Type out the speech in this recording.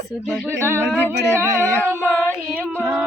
મરજી પડે.